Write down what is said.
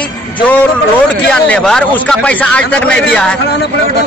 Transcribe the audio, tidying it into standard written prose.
जो लोड किया लेबर उसका पैसा आज तक नहीं दिया है।